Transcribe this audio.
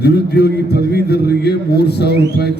ನಿರುದ್ಯೋಗಿ ಪದವೀಧರರಿಗೆ 3,000 ರೂಪಾಯಿ.